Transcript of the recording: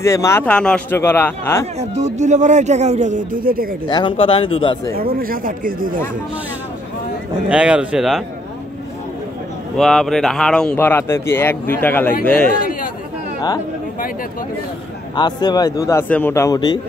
যে মাথা নষ্ট করা। হ্যাঁ, দুধ দিলে পরে টাকা উঠে যাবে, দুধে টাকা উঠে। এখন কত আনি দুধ আছে? এখন 7-8 কেজি দুধ আছে। 11 সেরা। বাপরে, হাড়ং ভরাতে কি 1-2 টাকা লাগবে? হ্যাঁ আছে ভাই, দুধ আছে মোটামুটি।